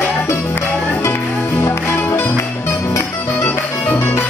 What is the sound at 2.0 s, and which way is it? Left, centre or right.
Music, left.